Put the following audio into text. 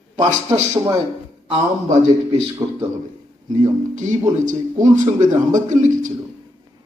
5টার সময় আম বাজেট পেশ করতে হবে, নিয়ম। কি বলেছে, কোন সংবিধান? আম্বেদকর লিখেছিল।